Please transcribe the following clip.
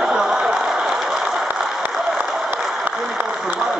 Vind ik dat verwarrend.